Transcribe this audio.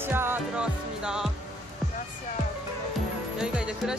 그라시아 들어갔습니다. 그라시아. 여기가 이제.